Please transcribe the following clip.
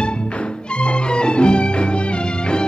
(no speech)